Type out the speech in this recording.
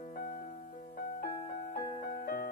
(no speech)